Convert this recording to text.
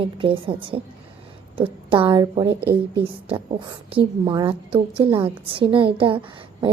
Dress আছে। তো তারপরে এই পিসটা, উফ কি মারাত্মক যে লাগছে না এটা, মানে।